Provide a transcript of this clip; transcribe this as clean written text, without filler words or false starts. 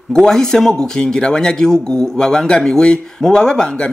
Ngo wahisemo gukingira abanyagihugu babangamiwe mu bababangamiye.